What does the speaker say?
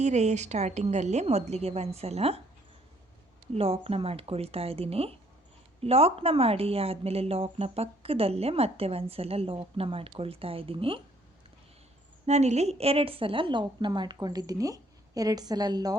ಸೀರೆಯ ಸ್ಟಾರ್ಟಿಂಗಲ್ಲಿ ಮೊದಲಿಗೆ ಒಂದು ಸಲ ಲಾಕ್ನ ಮಾಡ್ಕೊಳ್ತಾ ಇದ್ದೀನಿ. ಲಾಕ್ನ ಮಾಡಿ ಆದಮೇಲೆ ಲಾಕ್ನ ಪಕ್ಕದಲ್ಲೇ ಮತ್ತೆ ಒಂದು ಸಲ ಲಾಕ್ನ ಮಾಡ್ಕೊಳ್ತಾ ಇದ್ದೀನಿ. ನಾನಿಲ್ಲಿ ಎರಡು ಸಲ ಲಾಕ್ನ ಮಾಡ್ಕೊಂಡಿದ್ದೀನಿ. ಎರಡು ಸಲ.